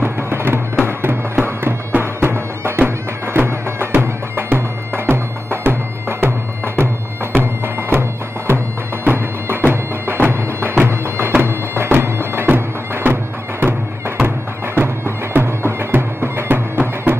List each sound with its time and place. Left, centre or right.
0.0 s music: right
11.4 s bagpipes: right
14.8 s music: right